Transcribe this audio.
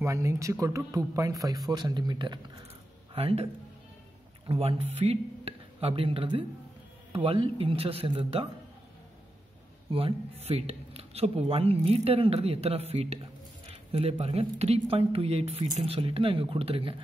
1 inch equal to 2.54 centimeter and 1 feet அப்படின்றது 12 inches சேர்ந்தது தான் 1 ஃபீட். ஸோ இப்போ 1 மீட்டருன்றது எத்தனை ஃபீட்? இதிலே பாருங்கள், 3.28 ஃபீட்டுன்னு சொல்லிட்டு நான் இங்கே கொடுத்துருக்கேன்.